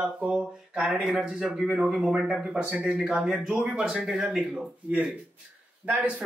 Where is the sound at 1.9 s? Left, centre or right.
Centre.